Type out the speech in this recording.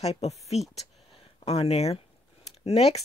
Type of feet on there. Next,